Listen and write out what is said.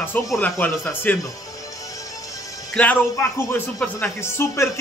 Razón por la cual lo está haciendo. Claro, Bakugo es un personaje súper